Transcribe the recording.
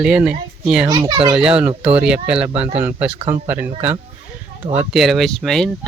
ને અહીંયા અમુક કરવા જવાનું, તોરિયા પહેલાં બાંધવાનું, પછી ખંપારીનું કામ. તો અત્યારે વચમાં.